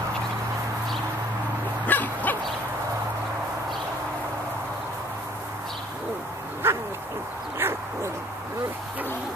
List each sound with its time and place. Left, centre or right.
1.9 s dog: left
6.6 s duck: right
7.5 s owl: right